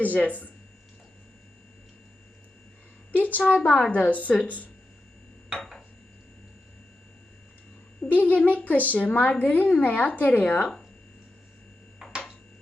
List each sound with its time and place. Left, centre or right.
0.0 s a woman's voice: left
3.2 s a woman's voice: left
8.0 s a woman's voice: left